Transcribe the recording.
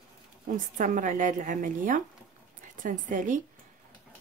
ونستمر على هذه العملية حتى نسالي.